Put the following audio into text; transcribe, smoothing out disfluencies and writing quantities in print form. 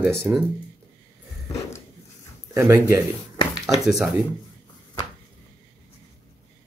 Adresinin hemen geleyim. Adres alayım.